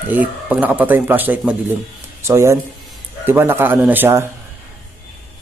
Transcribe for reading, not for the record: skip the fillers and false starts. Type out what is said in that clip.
Eh, pag nakapatay yung flashlight, madilim. So, ayan. 'Di ba naka-ano na siya?